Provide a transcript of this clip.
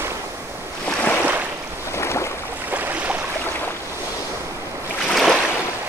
(no speech)